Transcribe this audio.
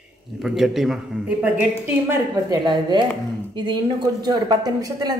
இப்போ கெட்டியமா? இப்போ கெட்டியமாக இருக்குது பார்த்தீங்களா? இது இன்னும் கொஞ்சம் ஒரு 10 நிமிஷத்தில்.